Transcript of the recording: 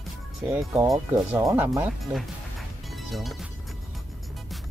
Sẽ có cửa gió làm mát đây, cửa gió.